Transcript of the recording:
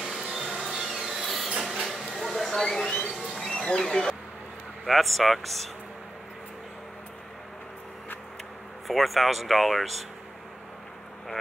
That sucks. $4,000.